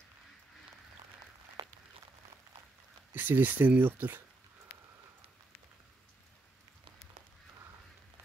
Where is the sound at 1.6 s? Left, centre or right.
Right.